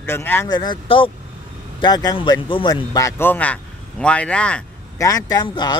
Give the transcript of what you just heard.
Đừng ăn là nó tốt cho căn bệnh của mình bà con à. Ngoài ra cá trắm cỏ.